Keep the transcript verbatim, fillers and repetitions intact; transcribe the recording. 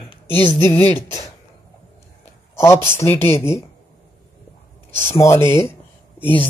Is the width of slit A B, small a is.